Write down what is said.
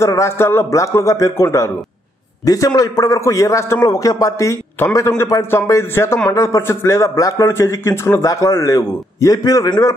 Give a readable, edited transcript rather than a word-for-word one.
రాష్ట్రాల్లో బ్లాక్లుగా పేర్కొంటారు. దేశంలో ఇప్పటివరకు ఏ రాష్ట్రంలో ఒకే పార్టీ 99.95% మండల పరిషత్ లేదా బ్లాక్లను చేజిక్కించుకున్న దాఖలాలు లేవు. ఏపీలో 2000.